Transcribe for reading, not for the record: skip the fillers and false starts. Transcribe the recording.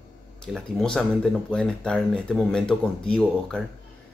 Que lastimosamente no pueden estar en este momento contigo, Oscar.